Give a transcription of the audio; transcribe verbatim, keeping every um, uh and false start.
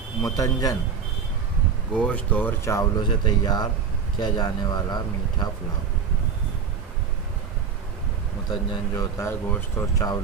मुतंजन गोश्त और चावलों से तैयार किया जाने वाला मीठा पुलाव। मुतंजन जो होता है गोश्त और चावल।